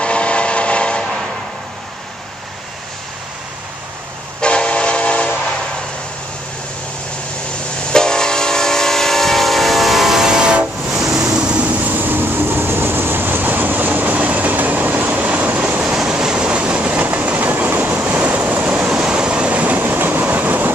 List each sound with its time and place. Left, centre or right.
0.0 s train: left
4.4 s train: centre
7.9 s train: centre
11.6 s train: right
17.9 s waves: right
18.9 s train: centre; by 20.7 s right